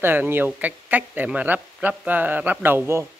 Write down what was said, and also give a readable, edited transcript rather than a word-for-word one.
là nhiều cách cách để mà ráp đầu vô.